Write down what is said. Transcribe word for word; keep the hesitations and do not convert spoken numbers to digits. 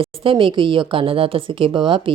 చేస్తే మీకు ఈ యొక్క అన్నదాత సుఖీభవ.